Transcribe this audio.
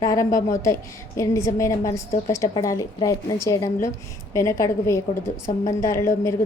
ప్రారంభమవుతాయి. మీరు నిజమైన మనసుతో కష్టపడాలి. ప్రయత్నం చేయడంలో వెనకడుగు వేయకూడదు. సంబంధాలలో మెరుగు.